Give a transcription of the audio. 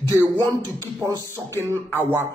They want to keep on sucking our.